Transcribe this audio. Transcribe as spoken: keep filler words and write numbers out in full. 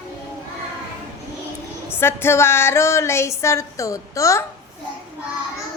સથવારો લઈ સરતો તો.